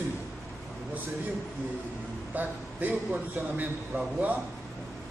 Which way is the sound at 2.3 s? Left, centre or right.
Right.